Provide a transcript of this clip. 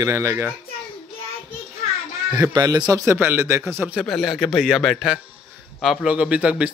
गिरने लगा। पहले सबसे पहले देखो, सबसे पहले आके भैया बैठा है। आप लोग अभी तक।